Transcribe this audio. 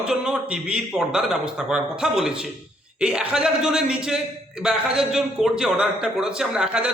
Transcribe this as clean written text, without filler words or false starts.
জন্য টিভির পর্দার ব্যবস্থা করার কথা বলেছে। এই 1000 জনের নিচে বা 1000 জন কোর্ট যে অর্ডারটা করেছে, আমরা 1000।